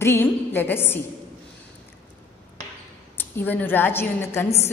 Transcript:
Dream? Let us see. ಇವನು ರಾಜೀವನ ಕನಸು.